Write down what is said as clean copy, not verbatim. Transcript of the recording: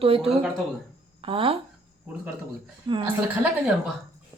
तोय तू. काढतो बघ. आ. कुठं काढतो बघ. असलं खाल्ला कधी आंबा?